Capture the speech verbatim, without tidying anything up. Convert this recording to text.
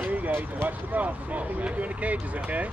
There you go. You can watch the ball. Same thing you do in the cages, okay?